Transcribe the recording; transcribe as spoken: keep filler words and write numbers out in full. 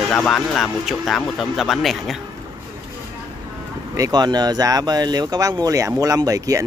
Giá bán là một triệu tám một tấm, giá bán lẻ nhá. Thế còn giá nếu các bác mua lẻ mua năm bảy kiện.